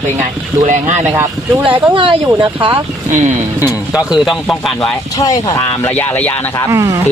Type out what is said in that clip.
เป็นไง ดูแลง่ายไหมครับ ดูแลก็ง่ายอยู่นะคะ ก็คือต้องป้องกันไว้ ใช่ค่ะ ตามระยะระยะนะครับ